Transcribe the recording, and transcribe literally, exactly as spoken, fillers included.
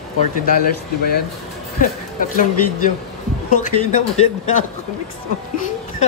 forty dollars, di ba yan? Tatlong video. Okay na, bayad na ako next month.